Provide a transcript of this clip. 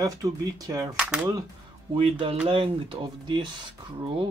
Have to be careful with the length of this screw.